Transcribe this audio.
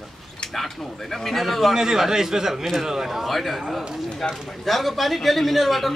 ढाँट्नु हुँदैन। Mineral water भनेर special mineral water होइन, जारको पानी daily mineral water.